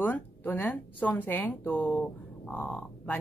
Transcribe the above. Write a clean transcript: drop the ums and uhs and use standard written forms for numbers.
또는 수험생 또 많이.